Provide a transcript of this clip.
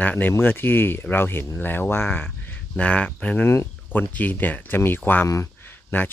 นะในเมื่อที่เราเห็นแล้วว่านะเพราะฉะนั้นคนจีนเนี่ยจะมีความนะ